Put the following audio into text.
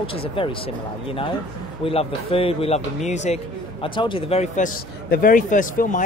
Cultures are very similar, you know. We love the food, we love the music. I told you the very first film I